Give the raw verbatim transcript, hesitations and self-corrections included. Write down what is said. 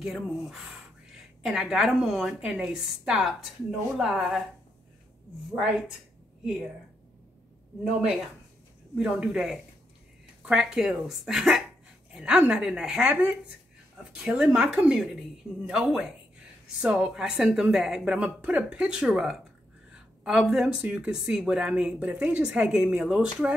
Get them off. And I got them on and they stopped, no lie, right here. No ma'am, we don't do that. Crack kills. And I'm not in the habit of killing my community. No way. So I sent them back, but I'm gonna put a picture up of them so you can see what I mean. But if they just had gave me a little stretch,